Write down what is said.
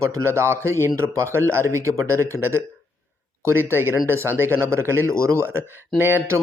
பட்டுள்ளதாக இன்று பகல் அறிவிக்கப்பட்டிருக்கின்றது. குறித்த 2 சந்தேக நபர்களில் ஒருவர் நேற்று